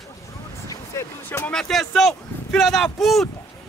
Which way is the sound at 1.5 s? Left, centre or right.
Centre.